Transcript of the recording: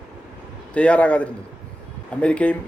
തയ്യാറാകാതിരുന്നത്. അമേരിക്കയും